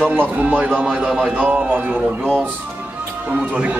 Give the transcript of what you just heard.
شاء الله تكون نايضه نايضه نايضه، ونديروا l'ambiance ونموتوا عليكم.